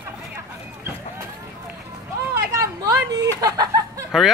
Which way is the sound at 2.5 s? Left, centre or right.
Right.